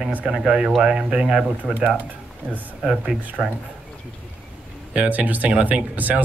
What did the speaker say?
Things going to go your way, and being able to adapt is a big strength. Yeah, it's interesting, and I think it sounds